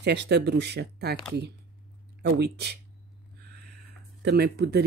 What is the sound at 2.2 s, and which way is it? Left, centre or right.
Speech, right.